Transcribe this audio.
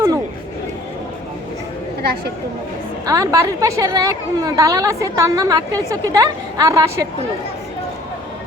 টুনু। রাশেদ টুনু। আমার বাড়ির পাশের এক দালাল আছে, তার নাম আক্কেল চকিদার আর রাশেদ টুনু।